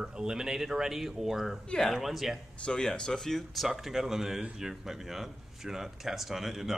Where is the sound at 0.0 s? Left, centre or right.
Centre.